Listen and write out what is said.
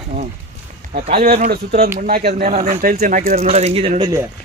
ಆ ಕಾಲುವೆ ನೋಡು, ಸುತ್ತ ಮಣ್ಣು ಹಾಕಿ ಅದನ್ನೇನೋ ಅದೇನು ಟೈಲ್ಸ್ ಏನು ಹಾಕಿದಾರೆ ನೋಡೋದು ಹೆಂಗಿದೆ ನೋಡಿಲ್ಲಿ.